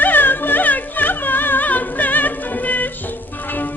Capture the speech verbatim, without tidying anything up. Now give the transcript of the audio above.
Ayrılık yaman dertmiş.